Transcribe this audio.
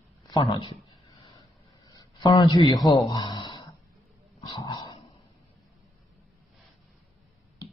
放上去，放上去以后，好。